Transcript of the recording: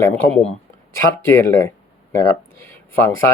หลมเข้ามุมชัดเจนเลยนะครับ ฝั่งซ้าย